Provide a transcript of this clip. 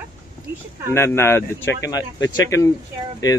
And then the chicken is.